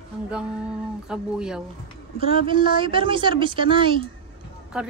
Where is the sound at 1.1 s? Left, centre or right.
Centre.